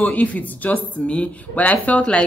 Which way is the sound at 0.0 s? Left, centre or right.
Left.